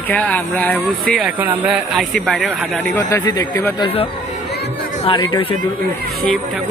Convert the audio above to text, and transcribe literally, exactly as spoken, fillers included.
আমরা বসছি, এখন আমরা আইসি বাইরে হাঁটাহাঁটি করতেছি, দেখতে পাচ্ছ। আর এটা হচ্ছে শিব ঠাকুর।